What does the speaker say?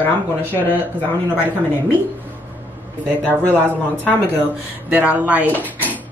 But I'm gonna shut up because I don't need nobody coming at me. In fact, I realized a long time ago that I like